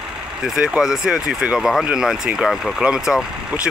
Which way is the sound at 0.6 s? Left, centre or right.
Centre.